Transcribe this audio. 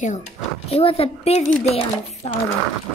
It was a busy day on Saturday.